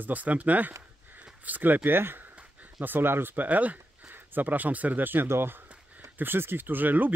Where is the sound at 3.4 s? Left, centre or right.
Right.